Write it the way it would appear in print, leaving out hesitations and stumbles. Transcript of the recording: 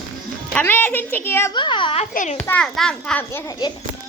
Kamera seni çekiyor bu. Aferin. Tamam, yeter yeter.